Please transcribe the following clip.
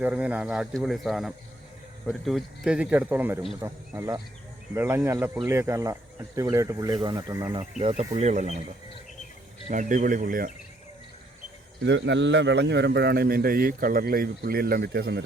ചെറുമീനാണ്, നല്ല അടിപൊളി സാധനം. ഒരു 2 kgക്ക് അടുത്തോളം വരും കേട്ടോ. നല്ല വിളഞ്ഞ നല്ല പുള്ളിയൊക്കെ നല്ല അടിപൊളിയായിട്ട് പുള്ളിയൊക്കെ വന്നിട്ടുണ്ട്. ദേഹത്തെ പുള്ളികളെല്ലാം കേട്ടോ, നല്ല അടിപൊളി പുള്ളിയാണ്. ഇത് നല്ല വിളഞ്ഞ് വരുമ്പോഴാണ് ഈ മീനിന്റെ ഈ കളറിൽ ഈ പുള്ളിയെല്ലാം വ്യത്യാസം വരുന്നത്.